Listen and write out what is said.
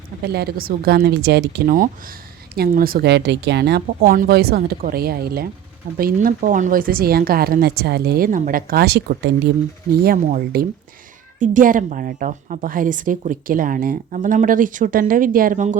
അപ്പോൾ എല്ലാവർക്കും സുഖമാണെന്ന് വിചാരിക്കണു. ഞങ്ങൾ സുഖമായിട്ടിരിക്കുകയാണ്. അപ്പോൾ ഓൺ വോയിസ് വന്നിട്ട് കുറേ ആയില്ലേ. അപ്പോൾ ഇന്നിപ്പോൾ ഓൺ വോയിസ് ചെയ്യാൻ കാരണം എന്ന് വെച്ചാൽ നമ്മുടെ കാശിക്കുട്ടന്റെയും മിയ മോളുടെയും വിദ്യാരംഭമാണ് കേട്ടോ. അപ്പോൾ ഹരിശ്രീ കുറിക്കലാണ്. അപ്പോൾ നമ്മുടെ റിച്ചൂട്ടന്റെ വിദ്യാരംഭം.